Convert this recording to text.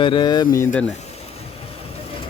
വരെ മീൻ തന്നെ.